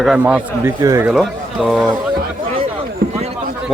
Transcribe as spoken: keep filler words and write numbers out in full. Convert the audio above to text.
টাকায় মাছ বিক্রি হয়ে গেল। তো।